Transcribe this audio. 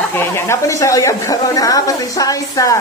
Okay, yan. Napa ni siya uyab karon ha. Pasensya isa.